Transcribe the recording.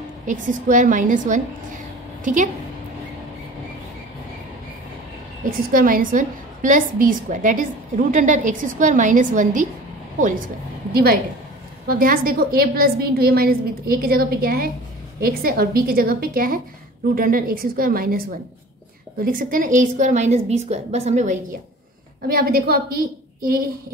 X square minus one, ठीक है, x square minus one plus b square, that is root under x square minus one the whole square divided. तो अब ध्यान से देखो, a plus b into a minus b, तो ए की जगह पे क्या है, एक्स है, और बी की जगह पे क्या है, root under x square minus one। तो लिख सकते हैं ना a square minus b square, बस हमने वही किया। अब यहाँ पे देखो आपकी ए।